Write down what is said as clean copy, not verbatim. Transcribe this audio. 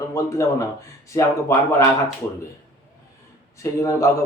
বলতে যাবো না, সে আমাকে বারবার আঘাত করবে। সেই জন্য আমি কাউকে।